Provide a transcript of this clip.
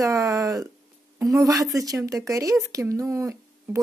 Умываться чем-то корейским, но.